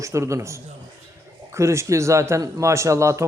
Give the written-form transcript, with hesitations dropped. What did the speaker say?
Kavuşturdunuz. Kırışgil zaten maşallah atom.